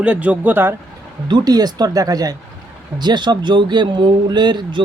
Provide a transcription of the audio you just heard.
মৌলের যোগ্যতার দুটি স্তর দেখা যায়। যেসব যৌগে মৌলের।